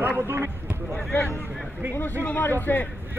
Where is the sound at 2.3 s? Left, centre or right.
Left.